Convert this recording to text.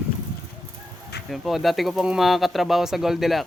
Yan po, dati ko pong mga katrabaho sa Goldilocks.